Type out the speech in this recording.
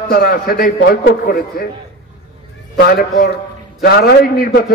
তারা সেটাই বয়কট করেছে। তাহলে পর যারাই নির্বাচন।